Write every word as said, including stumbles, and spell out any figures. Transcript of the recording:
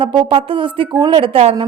അപ്പോൾ പത്ത് ദിവസത്തിൽ കൂടുതൽ എടുത്തായിരുന്നു.